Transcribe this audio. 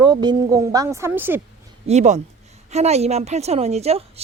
민공방 32번 하나 28,000원이죠.